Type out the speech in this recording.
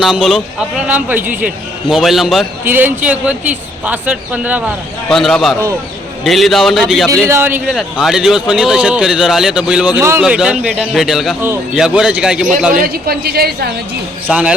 नाम बोलो. आपलं नाम पैजू शेठ. Mobile number? 8329651512. 1512. हो. डेली दावण राहते की आपली? डेली दावण इकडे राहते. 8 दिवस पण इथं हो. शेतकरी जर आले तर बैल वगैरे उपलब्ध मग भेटन, भेटन. भेटेल का? हो. या गोऱ्याची काय किंमत लावली? गोऱ्याची 45 सांगायची. सांगायला.